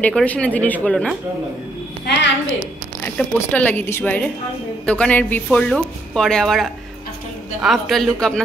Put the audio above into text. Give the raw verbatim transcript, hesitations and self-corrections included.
ডেকোরেশনের জিনিসগুলো না? হ্যাঁ, আনবে। একটা পোস্টার লাগিয়ে দিস বাইরে। দোকানের বিফোর লুক, পরে আবার আফটার লুক আপনার।